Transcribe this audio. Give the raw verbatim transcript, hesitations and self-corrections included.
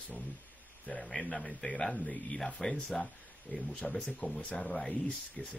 Son tremendamente grandes y la FEMSA eh, muchas veces como esa raíz que se